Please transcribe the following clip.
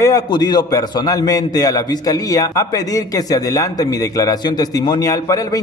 He acudido personalmente a la Fiscalía a pedir que se adelante mi declaración testimonial para el